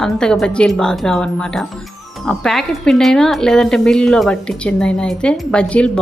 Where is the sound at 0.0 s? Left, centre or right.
Centre.